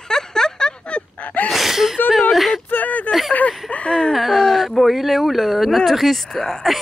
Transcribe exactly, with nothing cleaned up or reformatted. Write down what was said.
Je suis en Angleterre. Ah, bon, il est où le naturiste?